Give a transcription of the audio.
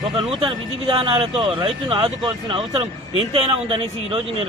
ఒక నూతన విధి విధానాలతో రైతును ఆదుకోవాల్సిన అవసరం ఎంతైనా ఉందనేసి ఈరోజు నేను.